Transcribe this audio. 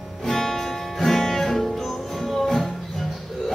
จะเตรียมตัว